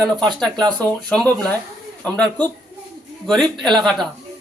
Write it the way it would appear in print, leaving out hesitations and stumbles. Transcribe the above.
পাঁচটা ক্লাসও সম্ভব নয়। আমরা খুব গরিব এলাকাটা।